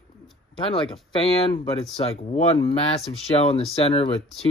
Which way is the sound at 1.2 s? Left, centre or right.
Left.